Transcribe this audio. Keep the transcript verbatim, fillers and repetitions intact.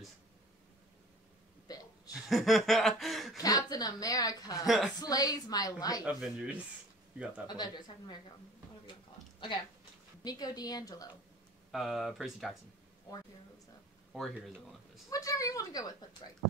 Bitch. Captain America slays my life. Avengers. You got that point. Avengers, Captain America, whatever you wanna call it. Okay. Nico di Angelo. Uh, Percy Jackson. Or Heroes of. Or Heroes of Olympus. Whichever you wanna go with, but right.